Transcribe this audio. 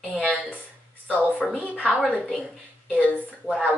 And so for me, powerlifting is what I